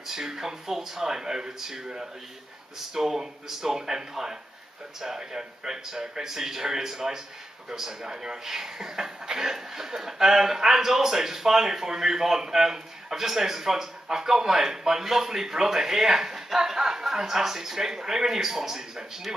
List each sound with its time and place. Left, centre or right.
0.0 s speech: centre
2.9 s speech: centre